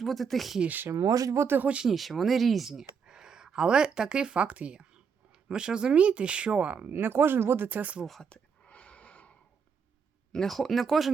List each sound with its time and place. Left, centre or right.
0.0 s speech: centre
0.9 s speech: right
1.8 s speech: centre; by 6.9 s right
6.9 s speech: right
7.7 s speech: right
8.2 s a sound: left
10.3 s speech: centre